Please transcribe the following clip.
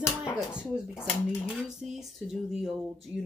The reason why I got two is because I'm going to use these to do the old, you